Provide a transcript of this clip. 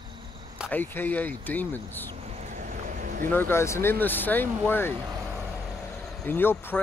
AKA demons. You know, guys, and in the same way, in your